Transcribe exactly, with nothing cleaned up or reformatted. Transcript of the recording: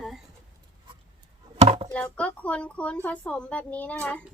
แล้วก็คนๆผสมแบบนี้นะคะ